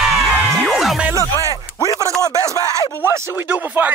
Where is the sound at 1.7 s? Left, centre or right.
Left.